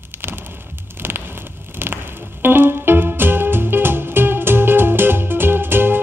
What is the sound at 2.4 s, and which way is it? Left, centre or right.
Music, right.